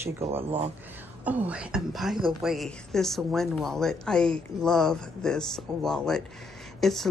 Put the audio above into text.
You go along. Oh, and by the way, this Wynn wallet, I love this wallet. It's